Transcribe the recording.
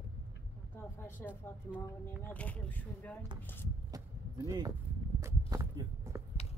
تا فرش فاطمه و نعمت بودم شوی بیاین. زنی.